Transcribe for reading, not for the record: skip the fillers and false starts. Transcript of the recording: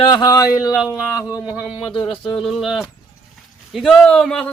ইলাহা ইল্লাল্লাহু মুহাম্মাদুর রাসূলুল্লাহ। কি গো মাছ?